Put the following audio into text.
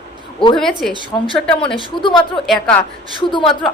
ও ভেবেছে সংসারটা মনে শুধুমাত্র একা, শুধুমাত্র।